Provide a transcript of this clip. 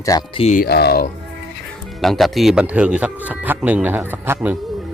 หลังจากที่บันเทิงอยู่สักพักหนึ่งนะฮะสักพักหนึ่ง